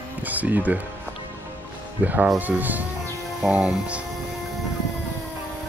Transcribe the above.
You see the houses, homes.